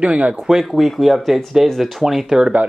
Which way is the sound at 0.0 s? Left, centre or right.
Right.